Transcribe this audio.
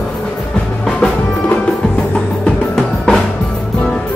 (no speech)